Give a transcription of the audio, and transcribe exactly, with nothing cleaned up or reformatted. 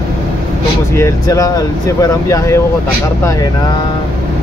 Como si él se, la, él se fuera un viaje de Bogotá a Cartagena.